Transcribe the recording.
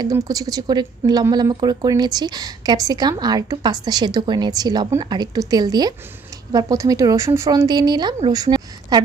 একদম কুচি কুচি করে লম্বা লম্বা করে করে নিয়েছি, ক্যাপসিকাম আর একটু পাস্তা সেদ্ধ করে নিয়েছি লবণ আর একটু তেল দিয়ে। এবার প্রথমে একটু রসুন ফোড়ন দিয়ে নিলাম। রসুনের তার।